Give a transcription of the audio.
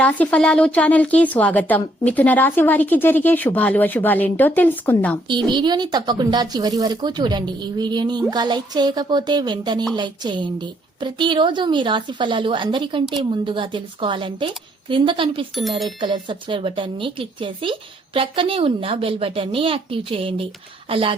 రాశి ఫలాలు ఛానల్ కి స్వాగతం. మిథున రాశి వారికి జరిగే శుభాలు అశుభాలేంటో తెలుసుకుందాం. ఈ వీడియోని తప్పకుండా చివరి వరకు చూడండి. ఈ వీడియోని ఇంకా లైక్ చేయకపోతే వెంటనే లైక్ చేయండి. ప్రతిరోజు మీ రాశి ఫలాలు అందరికంటే ముందుగా తెలుసుకోవాలంటే క్రింద కనిపిస్తున్న red colour subscribe button ని క్లిక్ చేసి ప్రక్కనే ఉన్న బెల్ బటన్ ని యాక్టివ్ చేయండి. అలాగే.